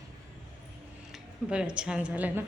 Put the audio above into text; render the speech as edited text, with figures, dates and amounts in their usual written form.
बघा, छान झालं ना.